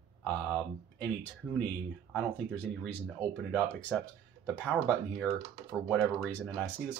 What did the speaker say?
any tuning. I don't think there's any reason to open it up except the power button here for whatever reason. And I see this